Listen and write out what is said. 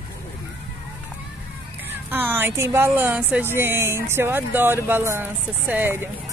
Ai, tem balança, gente. Eu adoro balança, sério.